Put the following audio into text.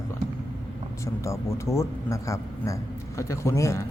ก่อน เชื่อมต่อบลูทูธนะครับนะ เขาจะค้นหา